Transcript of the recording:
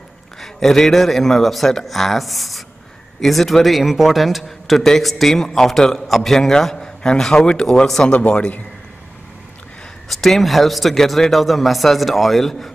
A reader in my website asks, is it very important to take steam after Abhyanga and how it works on the body? Steam helps to get rid of the massaged oil.